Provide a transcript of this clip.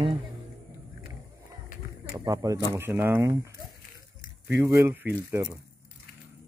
Papapalitan ko siya ng fuel filter.